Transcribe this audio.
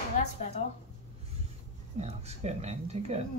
Well, that's better. Yeah, looks good, man. You did good.